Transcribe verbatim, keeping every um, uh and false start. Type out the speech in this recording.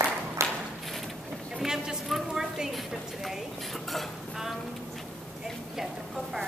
And we have just one more thing for today. Um, and yeah, don't go far.